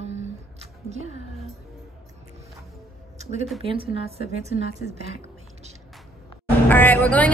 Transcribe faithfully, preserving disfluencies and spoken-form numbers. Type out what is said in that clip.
Um, yeah. Look at the Bantu knots. The Bantu knots is back, bitch. All right, we're going.